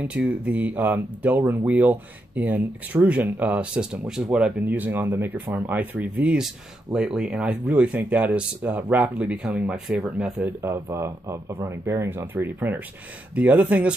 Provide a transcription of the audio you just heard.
Into the Delrin wheel in extrusion system, which is what I've been using on the MakerFarm i3Vs lately, and I really think that is rapidly becoming my favorite method of running bearings on 3D printers. The other thing this